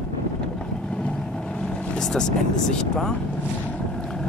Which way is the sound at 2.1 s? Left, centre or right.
Centre.